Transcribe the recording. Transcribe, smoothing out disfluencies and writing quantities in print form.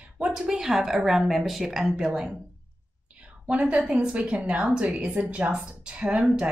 What do we have around membership and billing? One of the things we can now do is adjust term